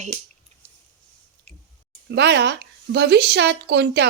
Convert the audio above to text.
बाळा, भविष्यात कोणत्या